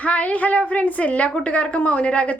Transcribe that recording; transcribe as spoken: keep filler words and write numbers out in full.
Hi hello friends, എല്ലാ കൂട്ടുകാർക്കും മൗനരാഗ.